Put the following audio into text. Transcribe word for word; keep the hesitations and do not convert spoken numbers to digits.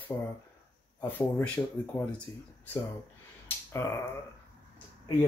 uh, uh, for racial equality. So, uh, you